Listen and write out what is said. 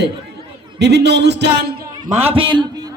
বিভিন্ন অনুষ্ঠান, মাহফিল।